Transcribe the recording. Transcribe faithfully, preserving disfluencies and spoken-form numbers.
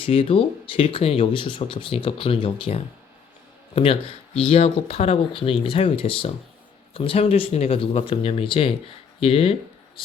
뒤에도 제일 큰 애는 여기 있을 수밖에 없으니까 구는 여기야. 그러면 이하고 팔하고 구는 이미 사용이 됐어. 그럼 사용될 수 있는 애가 누구밖에 없냐면 이제 일,